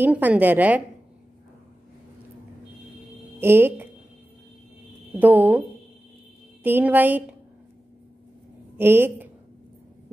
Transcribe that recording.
3 फंदे red, 1 2 3 white, 1।